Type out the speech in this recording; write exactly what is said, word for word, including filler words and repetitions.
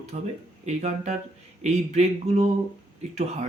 হবে। এই গানটার এই ব্রেকগুলো একটু হার্ড।